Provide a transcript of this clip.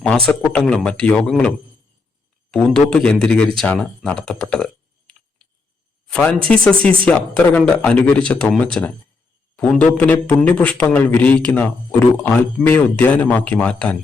മാസക്കൂട്ടങ്ങളും മറ്റ് യോഗങ്ങളും പൂന്തോപ്പ് കേന്ദ്രീകരിച്ചാണ് നടത്തപ്പെട്ടത്. Francis Assisi അത്ര കണ്ട് അനുകരിച്ച തൊമ്മച്ചന് പൂന്തോപ്പിനെ പുണ്യപുഷ്പങ്ങൾ വിരിയിക്കുന്ന ഒരു ആത്മീയ ഉദ്യാനമാക്കി മാറ്റാൻ